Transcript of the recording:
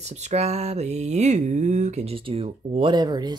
Subscribe. You can just do whatever it is.